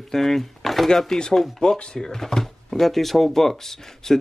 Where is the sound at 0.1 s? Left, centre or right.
Centre.